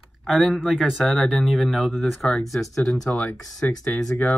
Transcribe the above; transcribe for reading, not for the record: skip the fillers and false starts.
Like I said, I didn't even know that this car existed until like 6 days ago.